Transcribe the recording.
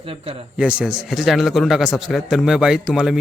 करा. येस, ह्याच्या चॅनलला करून टाका सबस्क्राईब. तन्मय बाई तुम्हाला मी.